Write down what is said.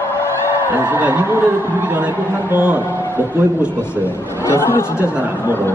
아니, 제가 이 노래를 부르기 전에 꼭 한번 먹고 해보고 싶었어요. 제가 술을 진짜 잘 안 먹어요.